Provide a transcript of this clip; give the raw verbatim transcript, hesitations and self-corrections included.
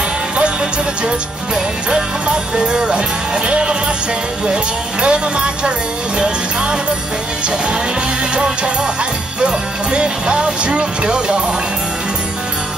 First went to the church, then drank my beer, and then my sandwich, then my courageous son of a bitch. I don't care how you feel, I mean about you kill y'all.